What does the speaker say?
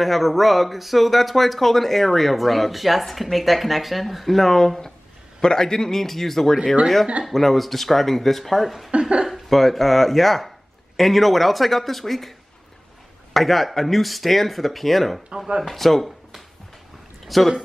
I have a rug, so that's why it's called an area rug. Did you just make that connection? No, but I didn't mean to use the word area when I was describing this part. But yeah. And you know what else I got this week? I got a new stand for the piano. Oh, good. So the